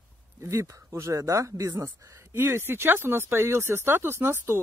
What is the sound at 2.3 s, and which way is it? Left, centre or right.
Speech, right.